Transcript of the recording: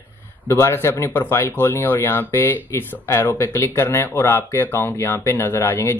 दोबारा से अपनी प्रोफाइल खोलनी है और यहाँ पे इस एरो पे क्लिक करना है और आपके अकाउंट यहाँ पे नज़र आ जाएंगे।